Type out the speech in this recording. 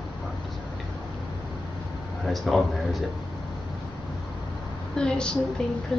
No, it's not on there, is it? No, it shouldn't be.